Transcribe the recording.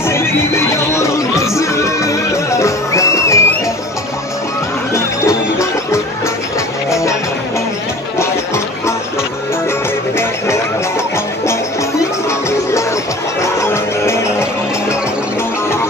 Seni gibi yavrum kızı.